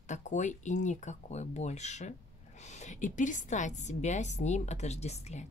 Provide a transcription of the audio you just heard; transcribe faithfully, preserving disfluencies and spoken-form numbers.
Такой и никакой больше. И перестать себя с ним отождествлять.